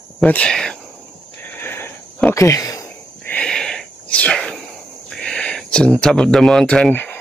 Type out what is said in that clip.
But okay. It's on top of the mountain.